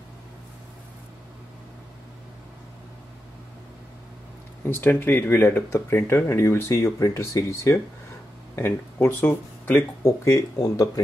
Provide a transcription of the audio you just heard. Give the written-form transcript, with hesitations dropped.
Instantly it will add up the printer and you will see your printer series here, and also click OK on the